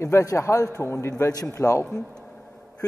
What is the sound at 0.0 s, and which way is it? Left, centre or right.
A man's voice, left.